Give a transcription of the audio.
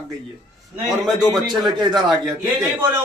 गई है और मैं दो बच्चे लेके इधर आ गया, ठीक है।